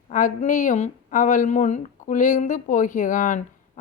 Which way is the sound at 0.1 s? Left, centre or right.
Left.